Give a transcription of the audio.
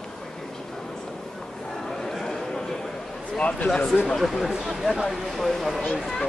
Klasse.